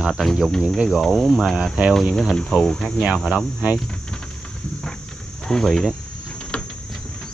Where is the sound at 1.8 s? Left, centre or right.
Right.